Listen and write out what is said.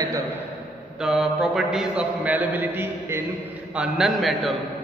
The properties of malleability in a non-metal.